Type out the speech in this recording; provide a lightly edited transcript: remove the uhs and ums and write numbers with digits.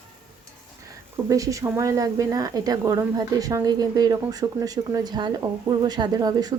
খুব বেশি সময় লাগবে না। এটা গরম ভাতের সঙ্গে কিন্তু এরকম শুকনো শুকনো ঝাল অপূর্ব স্বাদের হবে। শুধু।